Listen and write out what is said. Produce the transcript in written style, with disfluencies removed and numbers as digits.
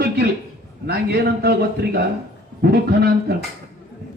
ಹುಡುಕಿರ್ಲಿ. ನಂಗೆ ಏನಂತ ಗೊತ್ತ್ರೀಗ? ಹುಡುಕನ ಅಂತ.